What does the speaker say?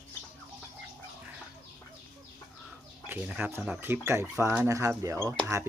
โอเคนะครับสำหรับคลิปไก่ฟ้านะครับ เดี๋ยวพาไป